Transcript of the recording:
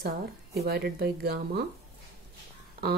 R divided by gamma.